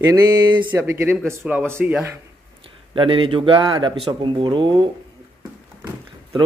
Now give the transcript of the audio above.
Ini siap dikirim ke Sulawesi ya. Dan ini juga ada pisau pemburu.